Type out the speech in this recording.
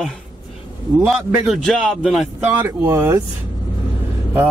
A lot bigger job than I thought it was.